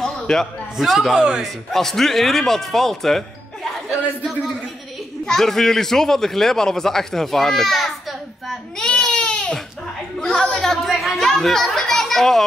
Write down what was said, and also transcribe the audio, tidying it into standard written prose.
Ja, goed gedaan, Elise. Als nu één iemand valt, hè. Ja, dan is het iedereen. Durven jullie zo van de glijbaan of is dat echt te gevaarlijk? Dat is te gevaarlijk. Nee! Hoe gaan we dat doen? Ja, Nee. Oh.